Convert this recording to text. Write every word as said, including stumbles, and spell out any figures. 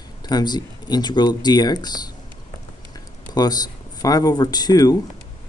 times the integral of dx plus five over two.